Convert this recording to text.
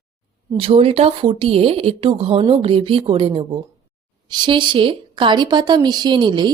ঝোলটা ফুটিয়ে একটু ঘন গ্রেভি করে নেব। শেষে কারি পাতা মিশিয়ে নিলেই।